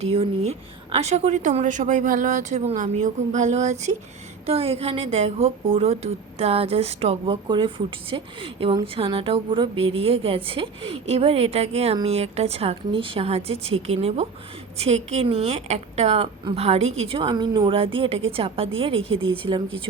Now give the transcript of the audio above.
Video নিয়ে। আশা করি তোমরা সবাই ভালো আছো এবং আমিও খুব ভালো আছি। তো এখানে দেখো পুরো দুধটা জাস্ট টকবক করে ফুটছে এবং ছানাটাও পুরো বেরিয়ে গেছে। এবার এটাকে আমি একটা ছাঁকনির সাহায্যে ছেঁকে নেব। ছেঁকে নিয়ে একটা ভারী কিছু আমি নোড়া দিয়ে এটাকে চাপা দিয়ে রেখে দিয়েছিলাম কিছু।